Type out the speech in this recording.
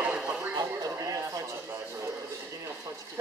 At the beginning of punch,